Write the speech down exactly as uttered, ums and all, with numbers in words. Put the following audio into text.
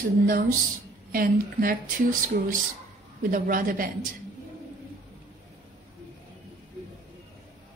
To the nose and connect two screws with a rubber band.